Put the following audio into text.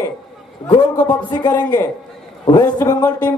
गोल को वापसी करेंगे वेस्ट बंगाल टीम।